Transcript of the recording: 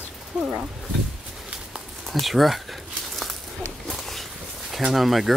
Poor rock. Nice rock. Count on my girl.